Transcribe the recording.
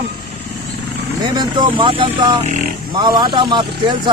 మేమెంతో మాకంతా మా వాటా మాకు తేల్చాలి.